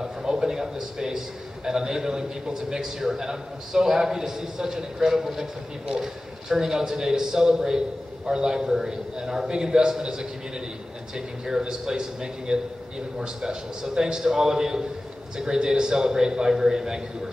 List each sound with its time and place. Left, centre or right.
0.0 s a man's voice: centre
6.5 s a man's voice: centre